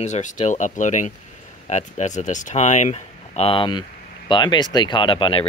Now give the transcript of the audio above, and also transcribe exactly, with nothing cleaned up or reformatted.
Are still uploading at, as of this time. Um, but I'm basically caught up on everything.